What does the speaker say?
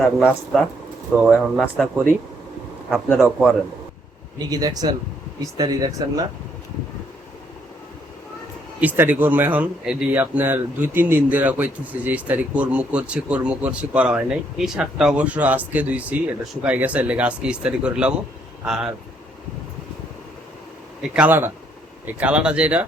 আর নাস্তা। তো এখন নাস্তা করি, আপনারাও করেন। নাকি দেখছেন ইস্তারি দেখছেন না? ইস্তারি করবো এখন। এটি আপনার 2-3 দিন ধরে কইতেছে যে ইস্তারি কর্ম করছি কর্ম করছি, করা হয় নাই। এই শার্টটা অবশ্য আজকে ধুইছি, এটা শুকাই গেছে, এর লেগে আজকে ইস্তারি করলাম। আর এই কালাটা যেটা।